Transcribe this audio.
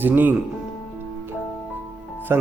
Reasoning.